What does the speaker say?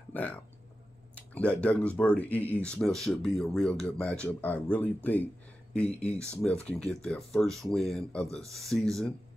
Now, that Douglas Byrd and E.E. Smith should be a real good matchup. I really think E.E. Smith can get their first win of the season.